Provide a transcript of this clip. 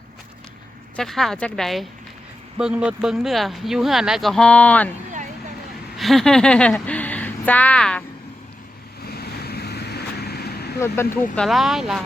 จักข่าวจักใด เบิงรถเบิงเรืออยู่เฮือนแล้วก็ฮ้อน จ้า รถบรรทุกก็หลายหลา